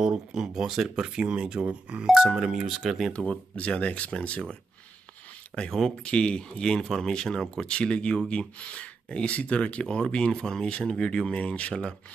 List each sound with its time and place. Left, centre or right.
0.0 s speech: centre
2.0 s speech: centre
2.6 s speech: centre
3.3 s speech: left
5.7 s speech: centre